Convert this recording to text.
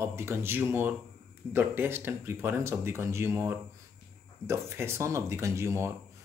Of the consumer, the taste and preference of the consumer, the fashion of the consumer.